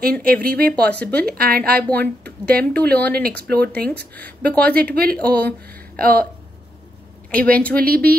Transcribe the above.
in every way possible, and I want them to learn and explore things because it will eventually be